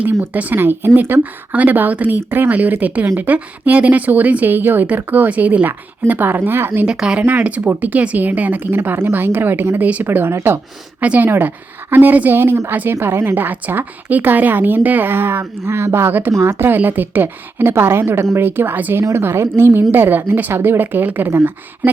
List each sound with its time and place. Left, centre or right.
0.0 s speech: right
6.8 s speech: centre; by 10.6 s right
11.0 s speech: centre